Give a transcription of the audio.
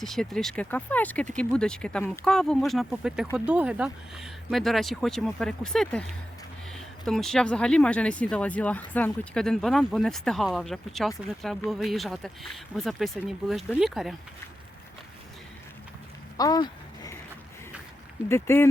Ще трішки кафешки, такі будочки, там каву можна попити, хот-доги. Да? Ми, до речі, хочемо перекусити, тому що я взагалі майже не снідала, з'їла зранку тільки один банан, бо не встигала вже по часу, вже треба було виїжджати, бо записані були ж до лікаря. А дитина.